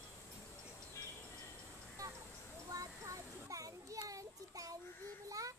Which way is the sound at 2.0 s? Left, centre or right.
Right.